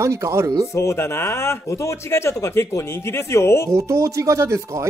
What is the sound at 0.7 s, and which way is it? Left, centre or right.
Speech, left.